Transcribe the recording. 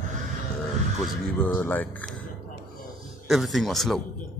Because we were like, everything was slow.